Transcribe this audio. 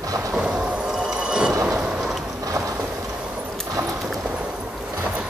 (no speech)